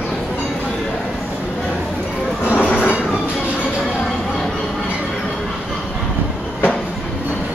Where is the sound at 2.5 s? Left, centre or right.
Left.